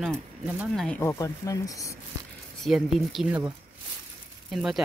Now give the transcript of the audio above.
น้อง เดี๋ยวมาไงออกก่อน มันเสียนดินกินแล้วบ่ เห็นบ่จ้ะ